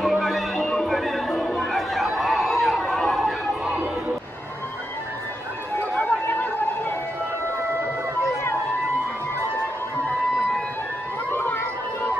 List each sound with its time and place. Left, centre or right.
0.0 s music: centre
5.8 s chatter: left
11.3 s music: left